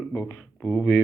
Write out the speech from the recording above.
পূবে।